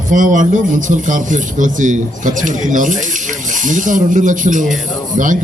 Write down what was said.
వాళ్ళు municipal corporation కలిసి ఖర్చు పెడుతున్నారు. మిగతా 2 లక్షలు బ్యాంక్.